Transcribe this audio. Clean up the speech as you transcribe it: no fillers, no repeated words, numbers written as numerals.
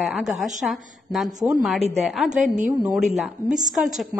ಆಗ ಹರ್ಷ, ನಾನು ಫೋನ್ ಮಾಡಿದ್ದೆ, ಆದ್ರೆ ನೀವು ನೋಡಿಲ್ಲ, miss call check.